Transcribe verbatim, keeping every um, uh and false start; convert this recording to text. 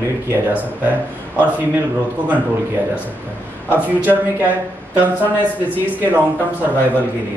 किया जा सकता है और फीमेल ग्रोथ को कंट्रोल किया जा सकता है। अब फ्यूचर में क्या है, कंसर्न है स्पीसीज के long term survival के लिए।